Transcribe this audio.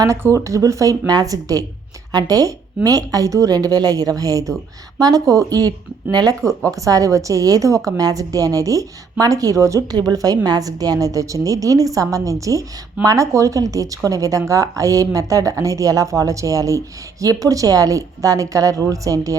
మనకు 555 magic day అంటే మే 5, 2025. మనకు ఈ నెలకు ఒకసారి వచ్చే ఏదో ఒక మ్యాజిక్ డే అనేది మనకి ఈరోజు 555 మ్యాజిక్ డే అనేది వచ్చింది. దీనికి సంబంధించి మన కోరికను తీర్చుకునే విధంగా ఏ మెథడ్ అనేది ఎలా ఫాలో చేయాలి, ఎప్పుడు చేయాలి, దానికి గల రూల్స్ ఏంటి.